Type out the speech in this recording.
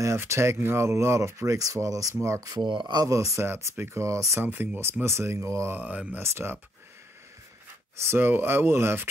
I have taken out a lot of bricks for this MOC for other sets because something was missing or I messed up. So I will have